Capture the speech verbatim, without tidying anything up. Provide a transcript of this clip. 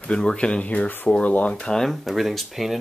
Been working in here for a long time. Everything's painted.